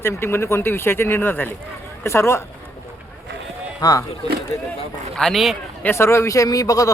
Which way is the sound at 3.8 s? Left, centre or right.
Left.